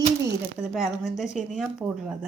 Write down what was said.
சீனி இருக்குது பாருங்க, இந்த சீனியாக போடுறது.